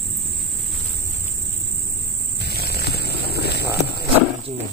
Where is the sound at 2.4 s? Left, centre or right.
Left.